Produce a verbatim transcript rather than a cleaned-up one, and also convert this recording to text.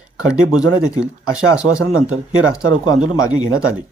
खड्डे बुजवण्यात येतील अशा आश्वासनानंतर हे रास्ता रोको आंदोलन मागे घेण्यात आले.